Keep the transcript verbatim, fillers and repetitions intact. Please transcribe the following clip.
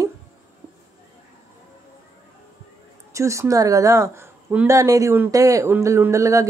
చూస్తున్నారు కదా, ఉండ అనేది ఉంటే ఉండలు ఉండలుగా.